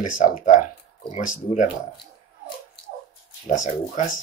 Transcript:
Saltar, como es dura las agujas.